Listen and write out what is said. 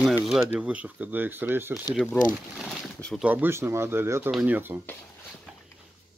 Сзади вышивка DXRacer серебром. То есть вот у обычной модели этого нету.